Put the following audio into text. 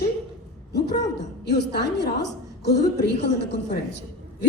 Ну, правда. І останній раз, коли ви приїхали на конференцію.